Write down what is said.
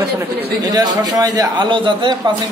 এটা সবসময় যে আলো যাতে পাসিং।